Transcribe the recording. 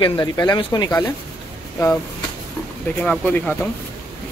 के अंदर ही। पहले हम इसको निकालें, देखिए मैं आपको दिखाता हूँ।